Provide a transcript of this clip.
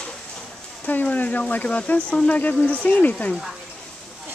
Tell you what I don't like about this, I'm not getting to see anything.